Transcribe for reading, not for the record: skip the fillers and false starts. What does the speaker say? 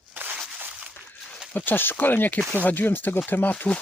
Podczas szkoleń, jakie prowadziłem z tego tematu,